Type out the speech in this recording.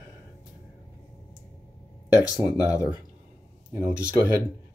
Excellent lather. And I'll just go ahead.